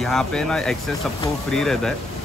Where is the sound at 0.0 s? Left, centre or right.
Centre.